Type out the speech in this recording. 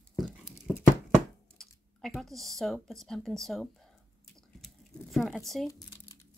I got this soap, it's pumpkin soap, from Etsy.